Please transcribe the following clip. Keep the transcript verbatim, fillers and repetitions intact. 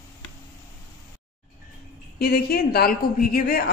ये देखिए, दाल को भीगे हुए।